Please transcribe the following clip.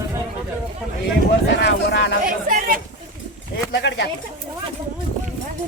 वर वर आला. एक लगड घ्या.